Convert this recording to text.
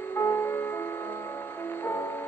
(no speech)